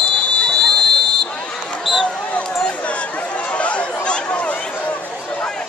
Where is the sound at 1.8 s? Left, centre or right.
Centre.